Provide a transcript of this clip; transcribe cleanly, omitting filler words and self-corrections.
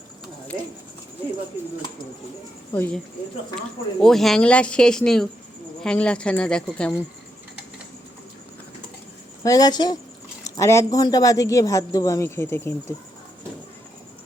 ওই যে ও হ্যাংলা শেষ নেই, হ্যাংলা ছানা দেখো কেমন হয়ে গেছে। আর 1 ঘন্টা বাদে গিয়ে ভাত দেবো আমি খেতে কিন্তু।